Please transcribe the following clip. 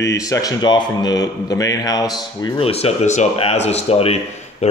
Be sectioned off from the main house. We really set this up as a study.